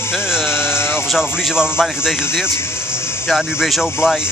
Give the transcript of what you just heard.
Als we zouden verliezen waren we bijna gedegradeerd. Ja, nu ben je zo blij.